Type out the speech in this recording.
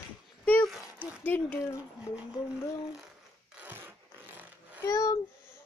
Boop. Dun dun. Boom boom boom. Dun.